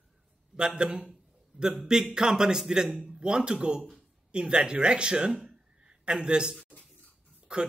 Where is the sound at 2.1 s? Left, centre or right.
Centre.